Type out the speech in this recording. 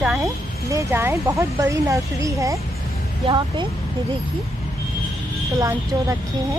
चाहें ले जाएं। बहुत बड़ी नर्सरी है यहाँ पे। ये देखिए कलांचो रखे हैं।